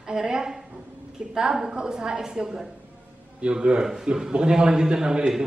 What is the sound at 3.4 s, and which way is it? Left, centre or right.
A man's voice, right.